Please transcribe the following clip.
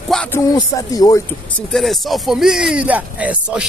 4178. Se interessou, família? É só